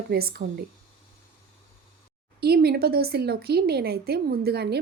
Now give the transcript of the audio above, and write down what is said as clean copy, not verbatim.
వేసుకోండి. ఈ మినప దోశల్లోకి నేనైతే ముందుగానే